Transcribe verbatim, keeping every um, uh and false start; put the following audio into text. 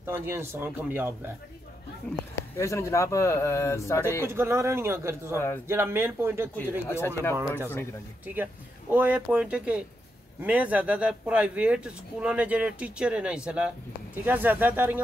तां जी इंसान कामयाब है। इस जनाब साढ़े कुछ गल्लां रहनियां अगर तुसां जेह्ड़ा मेन पॉइंट है कुछ रही गया, ओह् मैं पाना चाहता, ठीक है। ओह् एह् पॉइंट है कि मैं ज़्यादातर प्राइवेट स्कूलां ने जेह्ड़े टीचर है ना इसलै, ठीक है, ज़्यादातर।